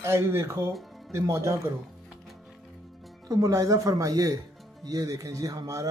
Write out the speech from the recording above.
ए भी वेखो ते मौजां करो। तो मुलाहिज़ा फरमाइए, ये देखें जी हमारा।